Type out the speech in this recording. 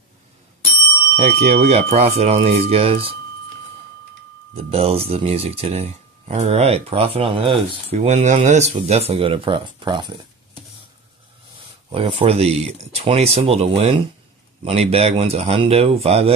Heck yeah, we got profit on these guys. The bell's the music today. Alright, profit on those. If we win on this, we'll definitely go to profit. Looking for the 20 symbol to win. Money bag wins a hundo, 5x.